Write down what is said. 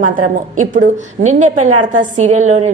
మంత్రము. ఇప్పుడు నిన్నే పెళ్లాడతా సీరియల్లోని.